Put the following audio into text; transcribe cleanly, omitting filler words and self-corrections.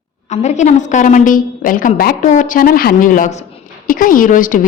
అందరికీ నమస్కారం అండి. Welcome back to our channel Hanvi vlogs. ఇక ఈరోజు.